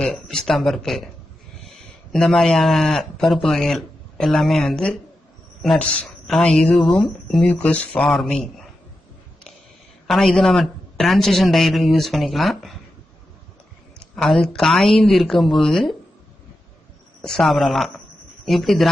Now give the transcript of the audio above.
பிஸ்தாம்பருப்பு, இந்த மாதிரியான பருப்பு வகைகள் எல்லாமே வந்து நட்ஸ். ஆனால் இதுவும் மியூக்கஸ் ஃபார்மிங். ஆனால் இது நம்ம டிரான்சிஷன் டயட்டுக்கு யூஸ் பண்ணிக்கலாம். அது காய்ந்து இருக்கும்போது சாப்பிடலாம். எப்படி?